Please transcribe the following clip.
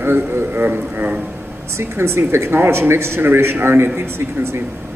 Sequencing technology, next generation RNA deep sequencing.